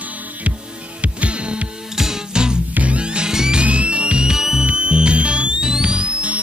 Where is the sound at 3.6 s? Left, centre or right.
Right; by 4.6 s centre.